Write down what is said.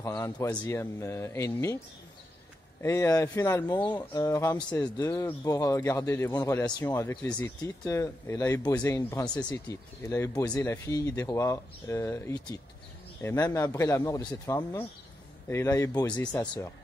Un troisième ennemi. Et finalement, Ramsès II, pour garder des bonnes relations avec les Hittites, il a épousé une princesse hittite. Il a épousé la fille des rois hittites. Et même après la mort de cette femme, il a épousé sa sœur.